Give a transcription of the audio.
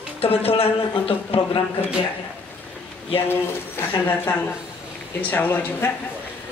Kebetulan untuk program kerja yang akan datang, insya Allah juga.